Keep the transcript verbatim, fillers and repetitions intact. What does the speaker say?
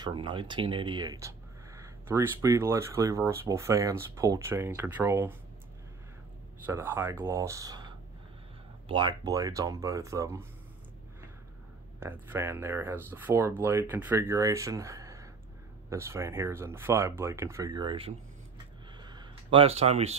From nineteen eighty-eight. Three-speed electrically reversible fans, pull chain control. Set of high gloss black blades on both of them. That fan there has the four blade configuration. This fan here is in the five blade configuration. Last time you